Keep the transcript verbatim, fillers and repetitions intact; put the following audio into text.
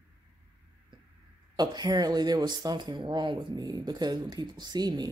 Apparently there was something wrong with me because when people see me,